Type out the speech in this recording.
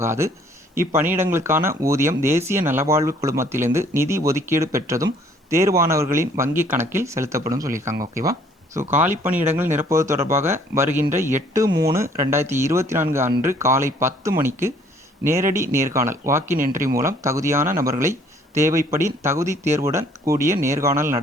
இப்பணியிடங்களுக்கான ஊதியம் தேசிய நலவாழ்வு குழுமத்திலிருந்து நிதி ஒதுக்கீடு பெற்றதும் தேர்வானவர்களின் வங்கி கணக்கில் செலுத்தப்படும் சொல்லியிருக்காங்க. ஓகேவா? ஸோ காலி பணியிடங்கள் நிரப்புவது தொடர்பாக வருகின்ற 8/3/2024 அன்று காலை 10 மணிக்கு நேரடி நேர்காணல் வாக்கின் என்ட்ரி மூலம் தகுதியான நபர்களை தேவைப்படின் தகுதி தேர்வுடன் கூடிய நேர்காணல்.